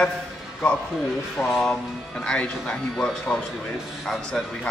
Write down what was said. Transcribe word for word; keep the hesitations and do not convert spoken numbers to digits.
Got a call from an agent that he works closely with and said we have.